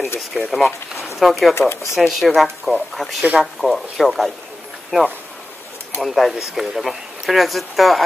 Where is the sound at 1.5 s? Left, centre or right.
Left.